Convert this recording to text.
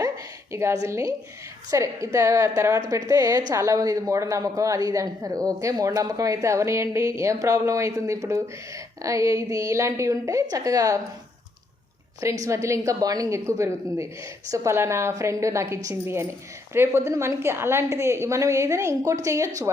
ఈ గాజుల్ని. సరే, తర్వాత పెడితే చాలామంది ఇది మూఢనమ్మకం అది ఇది అంటున్నారు. ఓకే, మూఢనమ్మకం అయితే అవనియండి, ఏం ప్రాబ్లం అవుతుంది ఇప్పుడు? ఇది ఇలాంటివి ఉంటే చక్కగా ఫ్రెండ్స్ మధ్యలో ఇంకా బాండింగ్ ఎక్కువ పెరుగుతుంది. సో పలానా ఫ్రెండ్ నాకు ఇచ్చింది అని. రేపొద్దున మనకి అలాంటిది మనం ఏదైనా ఇంకోటి చేయొచ్చు.